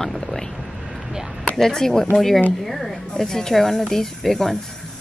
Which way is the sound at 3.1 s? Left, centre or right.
Centre.